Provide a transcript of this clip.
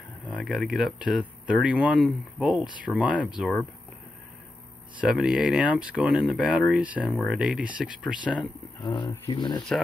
I got to get up to 31 volts for my Abzorb. 78 amps going in the batteries, and we're at 86% a few minutes